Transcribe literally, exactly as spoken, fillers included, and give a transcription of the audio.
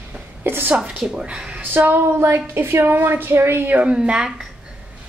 It's a soft keyboard. So, like, if you don't want to carry your Mac